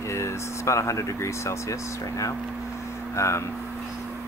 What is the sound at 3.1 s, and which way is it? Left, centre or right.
Speech, left.